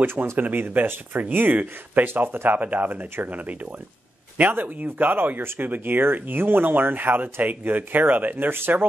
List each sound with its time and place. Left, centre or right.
0.0 s speech: right
2.0 s speech: right